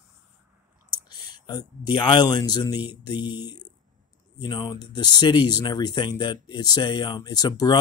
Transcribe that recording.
The islands and the you know, the cities and everything, that it's a